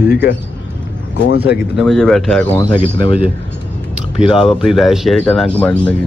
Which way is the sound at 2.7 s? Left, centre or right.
Centre.